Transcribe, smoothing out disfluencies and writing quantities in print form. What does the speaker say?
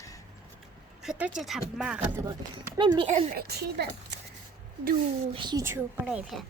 คือตั้งใจทำมากครับทุกคนไม่มีอันไหนที่แบบ ดูยูทูบอะไรค่ะ